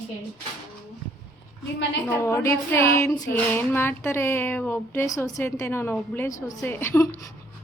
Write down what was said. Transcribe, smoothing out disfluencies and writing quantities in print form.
ನೋಡಿ ಫ್ರೆಂಡ್ಸ್, ಏನು ಮಾಡ್ತಾರೆ. ಒಬ್ಬರೇ ಸೊಸೆ ಅಂತೆ, ನಾನು ಒಬ್ಬಳೇ ಸೊಸೆ.